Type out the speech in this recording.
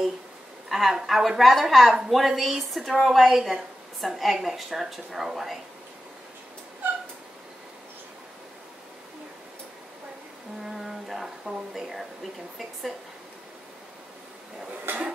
I would rather have one of these to throw away than some egg mixture to throw away. Got a hole there, but we can fix it. There we go.